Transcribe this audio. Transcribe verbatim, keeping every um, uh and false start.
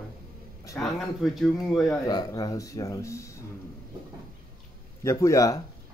Kangen bojomu ya. Ra- Rahasia wis. Ya, Bu, ya.